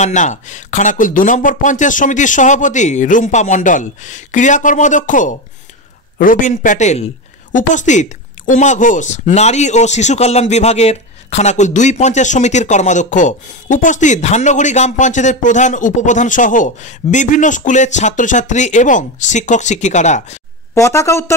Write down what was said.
মান্না, খানাকুল ২ নম্বর পঞ্চায়েত সমিতির সভাপতি রুম্পা মণ্ডল, ক্রীড়া কর্মাধ্যক্ষ রবিন প্যাটেল, উপস্থিত উমা ঘোষ, নারী ও শিশু কল্যাণ বিভাগের খানাকুল ২ পঞ্চায়েত সমিতির কর্মাধ্যক্ষ, উপস্থিত ধান্যঘোরী গ্রাম পঞ্চায়েতের প্রধান, উপপ্রধান সহ বিভিন্ন স্কুলের ছাত্রছাত্রী এবং শিক্ষক শিক্ষিকারা। পতাকা উত্তোলন।